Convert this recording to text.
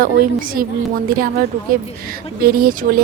ওই শিব মন্দিরে আমরা ঢুকে বেরিয়ে চলে।